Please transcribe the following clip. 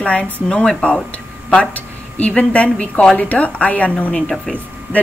Clients know about, but even then we call it a IUnknown interface. The